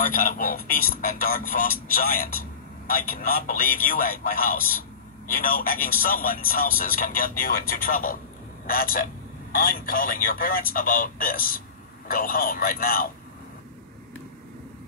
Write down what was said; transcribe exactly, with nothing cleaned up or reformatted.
Arcana Wolf Beast and Dark Frost Giant. I cannot believe you egged my house. You know egging someone's houses can get you into trouble. That's it. I'm calling your parents about this. Go home right now.